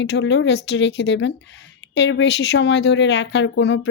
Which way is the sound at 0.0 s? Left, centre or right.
Left.